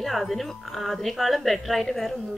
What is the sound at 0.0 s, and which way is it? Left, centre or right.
Speech, centre.